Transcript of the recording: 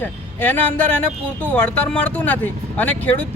એના અંદર એને પૂરતું વળતર મળતું નથી અને ખેડૂત.